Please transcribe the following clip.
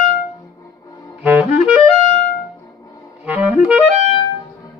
(no speech)